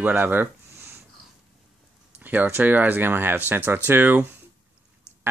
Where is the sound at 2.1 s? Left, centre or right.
Right.